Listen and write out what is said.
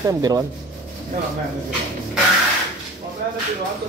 Ito yung biruan. Meron, meron. Mamaya na biruan.